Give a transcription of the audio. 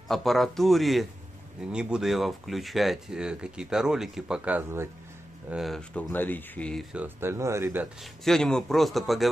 Аппаратуре. Не буду я вам включать какие-то ролики, показывать, что в наличии и все остальное, ребят. Сегодня мы просто поговорим.